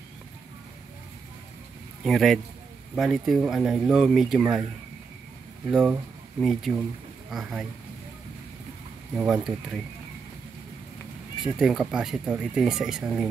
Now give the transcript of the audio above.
Yung red. Bali ito yung ano, low, medium, high. Low, medium, high. Yung 1, 2, 3. Kasi ito yung capacitor. Ito yung sa isang linya.